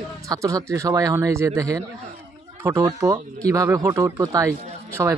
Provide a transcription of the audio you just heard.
ছাত্রছাত্রী সবাই এখন এই যে দেখেন ফটো উঠবো, কিভাবে ফটো উঠবো তাই সবাই।